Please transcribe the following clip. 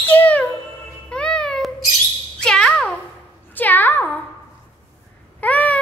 Ciao. Ciao.